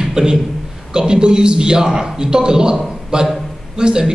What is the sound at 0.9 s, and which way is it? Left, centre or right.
A man's voice, centre.